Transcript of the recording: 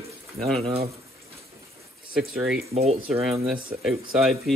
I don't know, 6 or 8 bolts around this outside piece.